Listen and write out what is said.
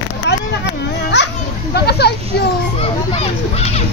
Paano na kami? Naka-side view.